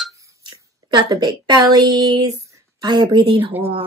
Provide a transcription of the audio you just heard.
Got the big bellies, fire-breathing horns.